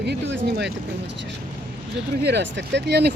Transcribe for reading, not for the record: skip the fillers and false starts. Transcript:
Відео знімаєте про нас чи що? Вже другий раз так. Так я не.